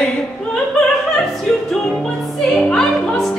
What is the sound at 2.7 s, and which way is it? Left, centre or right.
Music, centre.